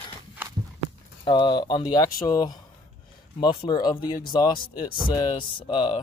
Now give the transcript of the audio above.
On the actual muffler of the exhaust, it says